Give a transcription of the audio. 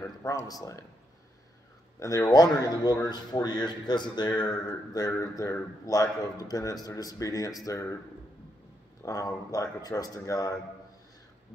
The promised land. And they were wandering in the wilderness for 40 years because of their lack of dependence, their disobedience, their lack of trust in God.